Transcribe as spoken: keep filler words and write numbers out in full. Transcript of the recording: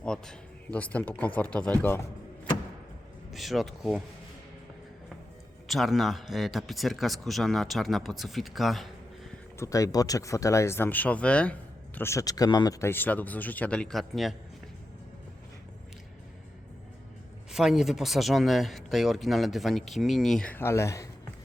Od dostępu komfortowego. W środku czarna e, tapicerka skórzana, czarna podsufitka. Tutaj boczek fotela jest zamszowy. Troszeczkę mamy tutaj śladów zużycia delikatnie. Fajnie wyposażony. Tutaj oryginalne dywaniki mini, ale